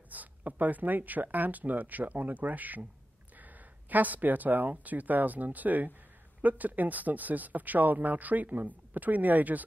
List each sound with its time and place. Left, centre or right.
0.1 s speech: right